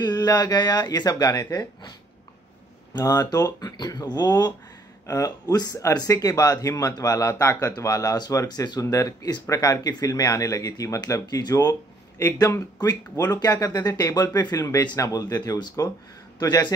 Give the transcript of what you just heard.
गया, ये सब गाने थे। तो वो उस अरसे के बाद हिम्मत वाला, ताकत वाला, स्वर्ग से सुंदर, इस प्रकार की फिल्में आने लगी थी। मतलब कि जो एकदम क्विक, वो लोग क्या करते थे, टेबल पे फिल्म बेचना बोलते थे उसको। तो जैसे।